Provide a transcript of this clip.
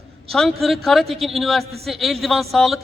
Çankırı Karatekin Üniversitesi Eldivan Sağlık